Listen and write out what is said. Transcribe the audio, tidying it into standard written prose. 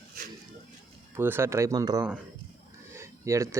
புதுசாக ட்ரை பண்ணுறோம். எடுத்து.